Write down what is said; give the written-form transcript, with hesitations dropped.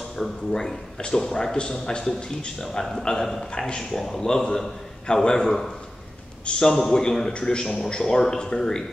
are great. I still practice them. I still teach them. I have a passion for them. I love them. However, some of what you learn in traditional martial art is very